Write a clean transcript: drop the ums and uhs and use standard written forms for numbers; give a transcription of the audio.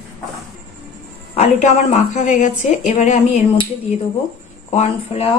আলুটা আমার মাখা হয়ে গেছে। এবারে আমি এর মধ্যে দিয়ে দেবো কর্নফ্লাওয়ার।